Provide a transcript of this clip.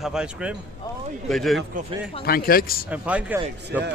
Have ice cream. They do. Have coffee. Pancakes. And pancakes, yeah.